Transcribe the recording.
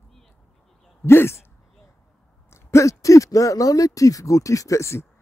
Yes. Thief, na only thief go thief person.